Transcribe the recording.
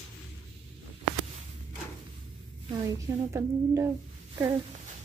Oh, you can't open the window. Grr.